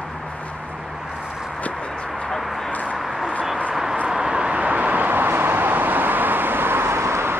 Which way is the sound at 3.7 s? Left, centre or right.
Centre.